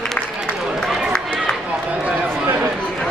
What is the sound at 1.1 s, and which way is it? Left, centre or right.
Run, centre.